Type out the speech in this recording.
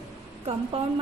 Compound.